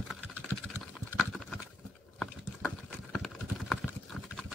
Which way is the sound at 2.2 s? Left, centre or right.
Centre.